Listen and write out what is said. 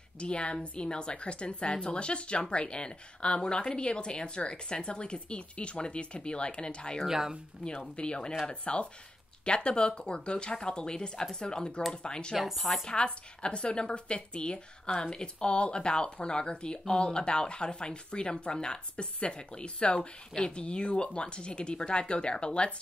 DMs, emails, like Kristen said. So let's just jump right in. We're not going to be able to answer extensively because each one of these could be like an entire, video in and of itself. Get the book or go check out the latest episode on the Girl Defined Show podcast, episode number 50. It's all about pornography, all about how to find freedom from that specifically. So if you want to take a deeper dive, go there. But let's